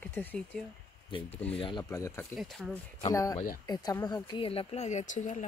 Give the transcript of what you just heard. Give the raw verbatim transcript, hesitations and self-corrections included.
Este sitio. Sí, porque mira, la playa está aquí. Estamos, la, Estamos, vaya. Estamos aquí en la playa, esto ya es la